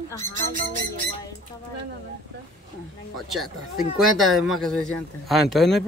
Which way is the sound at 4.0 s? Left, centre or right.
Centre.